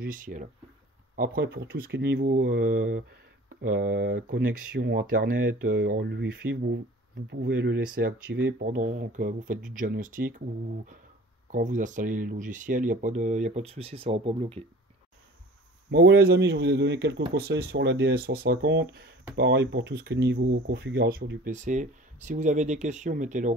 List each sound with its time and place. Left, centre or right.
0.0 s speech: right
2.2 s speech: right
8.5 s speech: right
11.5 s speech: right
15.9 s speech: right